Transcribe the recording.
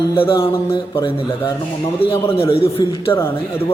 നല്ലതാണെന്ന് പറയുന്നില്ല. കാരണം ഒന്നാമത് ഞാൻ പറഞ്ഞല്ലോ, ഇത് ഫിൽറ്ററാണ്. അതുപോലെ.